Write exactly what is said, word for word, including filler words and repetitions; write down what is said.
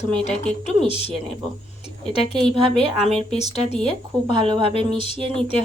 প্রথমে এটাকে একটু মিশিয়ে নেব। এটাকে এইভাবে আমের পেস্টটা দিয়ে খুব ভালোভাবে মিশিয়ে নিতে।